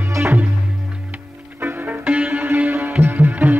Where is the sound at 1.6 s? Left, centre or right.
Right.